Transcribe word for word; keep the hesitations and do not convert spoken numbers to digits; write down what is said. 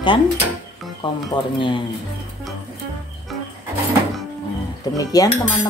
Kan kompornya. Nah, demikian teman-teman.